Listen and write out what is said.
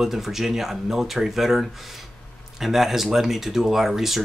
Lived in Virginia. I'm a military veteran, and that has led me to do a lot of research.